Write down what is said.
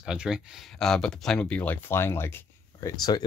Country. But the plane would be like flying like, right, so it